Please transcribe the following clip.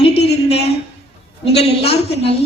பண்ணிட்டு இருந்தேன். உங்கள் எல்லாருக்கும் நல்ல.